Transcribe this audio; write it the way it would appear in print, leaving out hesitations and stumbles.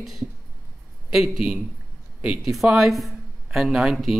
1885 and 19.